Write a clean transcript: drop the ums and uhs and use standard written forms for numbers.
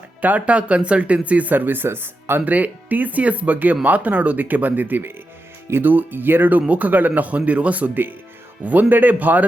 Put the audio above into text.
Tata consultancy services ಅಂದ್ರೆ TCS ಬಗ್ಗೆ ಮಾತನಾಡೋದಕ್ಕೆ ಬಂದಿದ್ದೀವಿ. ಇದು ಎರಡು ಮುಖಗಳನ್ನು ಹೊಂದಿರುವ ಸುದ್ದಿ. ಒಂದೆಡೆ ಭಾರತ.